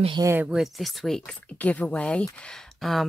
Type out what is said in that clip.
I'm here with this week's giveaway.